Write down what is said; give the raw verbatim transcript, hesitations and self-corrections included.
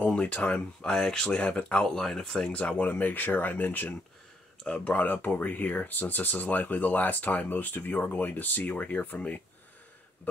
Only time I actually have an outline of things I want to make sure I mention uh, brought up over here, since this is likely the last time most of you are going to see or hear from me.